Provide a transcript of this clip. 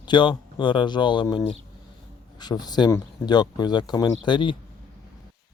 Виражали мені. Так що всім дякую за коментарі.